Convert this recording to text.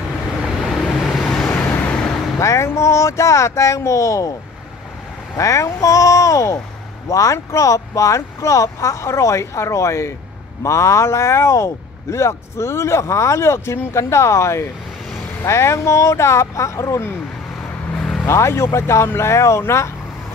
แตงโมจ้าแตงโม แตงโม หวานกรอบหวานกรอบอร่อยอร่อย มาแล้วเลือกซื้อเลือกหาเลือกชิมกันได้ แตงโมดาบอรุณ ขายอยู่ประจำแล้วนะ